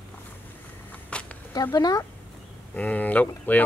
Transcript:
Double knot? Nope. Liam.